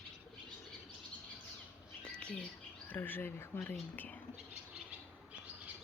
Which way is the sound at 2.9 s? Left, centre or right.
Left.